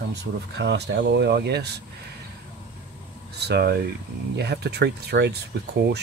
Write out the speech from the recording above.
Some sort of cast alloy, I guess. So you have to treat the threads with caution.